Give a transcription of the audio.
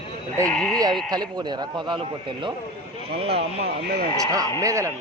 అంటే ఇవి అవి కలుపుకునేరా కొదాలు పొట్టెళ్ళు? మళ్ళీ అమ్మేదానికి. అమ్మేదేలే.